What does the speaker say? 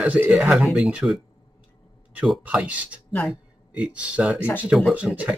It hasn't been to a paste. No. It's still got some texture.